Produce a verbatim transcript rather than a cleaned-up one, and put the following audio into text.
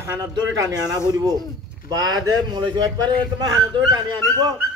হানত ধরে টানি আনা ফুরিব। বাদে মলে পারে তোমার হানত ধরে টানি আনিব।